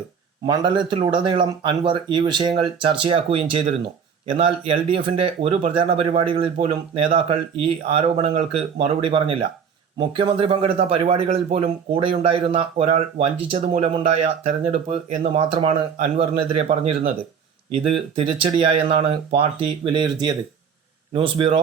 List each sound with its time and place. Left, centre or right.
0.4 s speech: centre
18.2 s speech: right